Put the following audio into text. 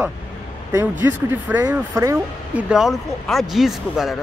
Tem o disco de freio, freio hidráulico a disco, galera.